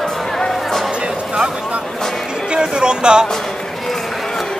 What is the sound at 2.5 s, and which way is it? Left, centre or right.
Speech, right.